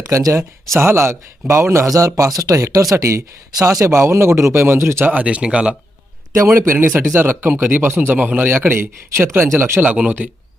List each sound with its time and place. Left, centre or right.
0.0 s speech: right
0.8 s a man's voice: right
2.9 s a man's voice: right
3.9 s a man's voice: right
5.1 s speech: right
6.3 s a man's voice: right
6.7 s a man's voice: right
8.4 s a man's voice: right
9.8 s speech: right